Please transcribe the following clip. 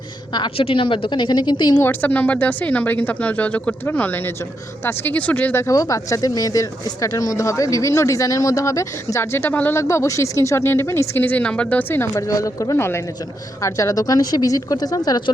68 number দোকান। এখানে কিন্তু imo WhatsApp number দেওয়া আছে, এই নাম্বারে কিন্তু আপনারা যোগাযোগ করতে পারেন অনলাইনের জন্য। তো আজকে কিছু ড্রেস দেখাবো, বাচ্চাদের মেয়েদের স্কার্টের মধ্যে হবে, বিভিন্ন ডিজাইনের মধ্যে হবে। যার যেটা ভালো লাগবে অবশ্যই স্ক্রিনশট নিয়ে নেবেন। স্ক্রিনে যে নাম্বার দেওয়া আছে এই নাম্বার যোগাযোগ করবেন অনলাইনের জন্য। আর যারা দোকানে এসে ভিজিট করতে চান তারা চলে।